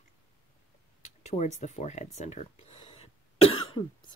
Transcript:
towards the forehead center.